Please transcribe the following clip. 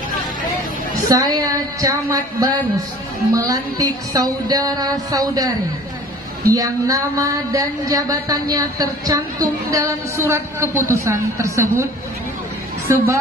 Saya Camat Barus melantik saudara-saudari yang nama dan jabatannya tercantum dalam surat keputusan tersebut.